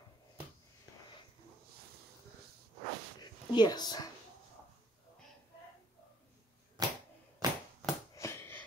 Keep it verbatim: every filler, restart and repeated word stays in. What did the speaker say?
Yes.